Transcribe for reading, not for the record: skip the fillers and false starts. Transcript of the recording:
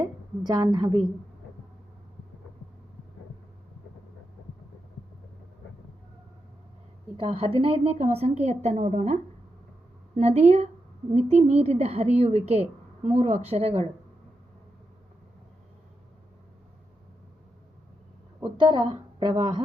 ಜಾಹ್ನವಿ. ಈಗ 15ನೇ ಕ್ರಮ ಸಂಖ್ಯೆಯತ್ತ ನೋಡೋಣ. ನದಿಯ ಮಿತಿ ಮೀರಿದ ಹರಿಯುವಿಕೆ, 3 ಅಕ್ಷರಗಳು. ಉತ್ತರ ಪ್ರವಾಹ.